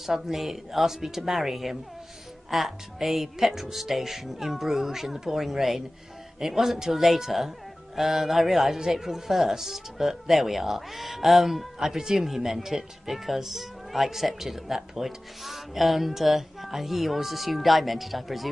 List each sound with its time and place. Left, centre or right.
0.0 s speech: centre